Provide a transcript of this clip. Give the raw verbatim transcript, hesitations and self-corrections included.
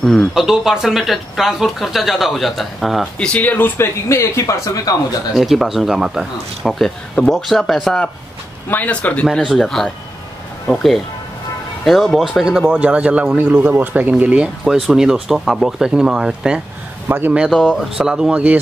और दो पार्सल में ट्रांसपोर्ट खर्चा ज्यादा हो जाता है, हाँ, इसीलिए लूज पैकिंग में एक ही पार्सल में काम हो जाता है। एक ही पार्सल में काम आता है। हाँ। ओके, तो बॉक्स का पैसा माइनस कर देते माइनस हो जाता है। ओके, ये तो बॉक्स पैकिंग तो बहुत ज़्यादा चल रहा है, उन्हीं के लोग है बॉक्स पैकिंग के लिए, कोई इशू नहीं दोस्तों, आप बॉक्स पैकिंग मंगा सकते हैं। बाकी मैं तो सलाह दूंगा कि।